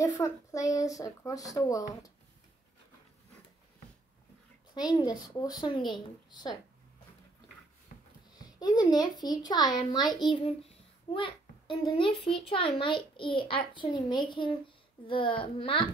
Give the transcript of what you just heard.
Different players across the world playing this awesome game. So, in the near future, I might be actually making the map.